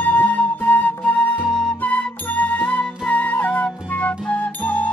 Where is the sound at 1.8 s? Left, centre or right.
Left.